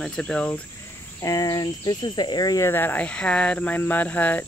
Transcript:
To build. And this is the area that I had my mud hut.